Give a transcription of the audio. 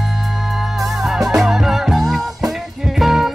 I wanna rock with you.